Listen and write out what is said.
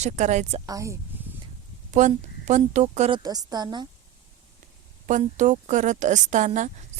करायचा आहे. पण तो करत असताना.